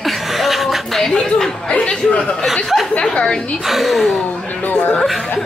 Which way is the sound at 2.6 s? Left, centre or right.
Centre.